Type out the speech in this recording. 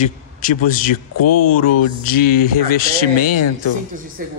De tipos de couro, de revestimento. Cintos de segurança.